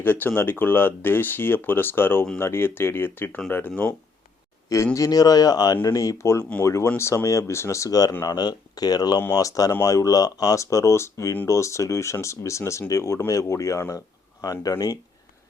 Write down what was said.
മികച്ച നടിക്കുള്ള ദേശീയ പുരസ്കാരവും നടിയെ തേടിയെത്തിയിട്ടുണ്ടായിരുന്നു. എഞ്ചിനീയറായ ആന്റണി ഇപ്പോൾ മുഴുവൻ സമയ ബിസിനസ്സുകാരനാണ്. കേരളം ആസ്ഥാനമായുള്ള ആസ്പെറോസ് വിൻഡോസ് സൊല്യൂഷൻസ് ബിസിനസിന്റെ ഉടമ കൂടിയാണ് ആന്റണി.